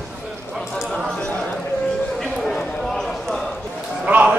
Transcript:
Bravo!